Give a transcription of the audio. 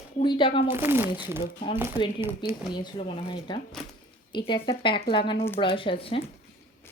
20 টাকা মতো নিয়েছিল, অনলি 20 রুপিস নিয়েছিল মনে হয় এটা। এটা একটা প্যাক লাগানোর ব্রাশ আছে।